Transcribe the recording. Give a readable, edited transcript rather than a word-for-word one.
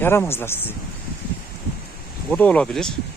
Yaramazlar sizi. O da olabilir.